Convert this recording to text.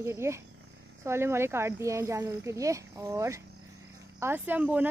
के लिए सोले मोले काट दिए हैं जानवरों के लिए। और आज से हम बोना।